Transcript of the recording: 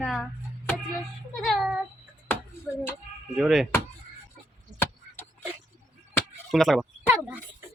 জোরে। কোন গাছ লাগাবা?